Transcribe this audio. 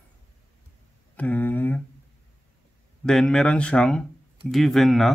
Then, meron siyang given na.